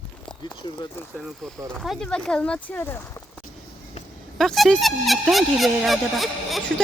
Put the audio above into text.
Git şurada dur, senin fotoğrafını. Hadi bakalım, atıyorum. Bak ses buradan geliyor herhalde bak. Şurada.